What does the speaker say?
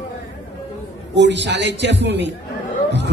Òrìṣà lẹ jẹ́ fún mi.